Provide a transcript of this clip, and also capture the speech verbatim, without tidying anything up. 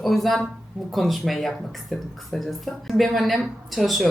O yüzden bu konuşmayı yapmak istedim kısacası. Benim annem çalışıyor.